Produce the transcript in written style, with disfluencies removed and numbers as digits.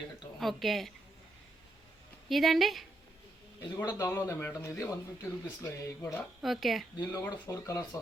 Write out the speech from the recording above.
Okay, ఇదండి? ఇది కూడా దానిలోనే మేడం. ఇది 150 రూపీస్ లో ఇది కూడా. దీనిలో కూడా ఫోర్ కలర్స్.